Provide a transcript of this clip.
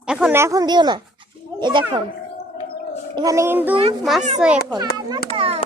এখন এখন দিও না। এ দেখুন, এখানে কিন্তু মাছ নাই এখন।